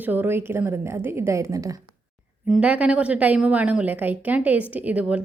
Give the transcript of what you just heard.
ചോറ് വയ്ക്കലെന്ന് പറയുന്നത് അത് ഇതായിരുന്നു കേട്ടോ. ഉണ്ടാക്കാൻ കുറച്ച് ടൈം വേണമെങ്കിലേ കഴിക്കാൻ ടേസ്റ്റ് ഇതുപോലെ.